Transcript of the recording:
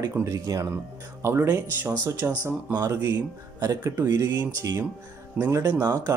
ആടിക്കൊണ്ടിരിക്കുകയാണെന്ന്. അവളുടെ ശ്വാസോച്ഛ്വാസം മാറുകയും അരക്കെട്ട് ഉയരുകയും ചെയ്യും. നിങ്ങളുടെ നാക്ക്.